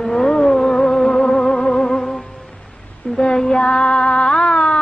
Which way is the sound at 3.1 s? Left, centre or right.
Left.